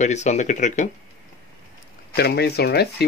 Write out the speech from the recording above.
Queries வந்துக்கிட்டு இருக்கு. திரும்பியும் சொல்கிறேன், சி.